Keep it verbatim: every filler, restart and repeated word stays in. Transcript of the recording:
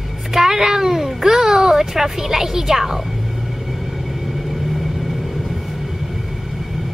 Sekarang go traffic light hijau.